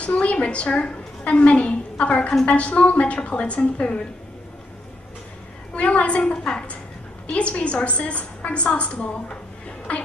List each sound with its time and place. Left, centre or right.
0.0 s a woman's voice: left
5.8 s a woman's voice: left
9.9 s a sound: left